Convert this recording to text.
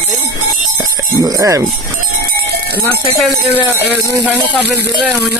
É. Não sei que ele no inverno o cabelo dele é ruim.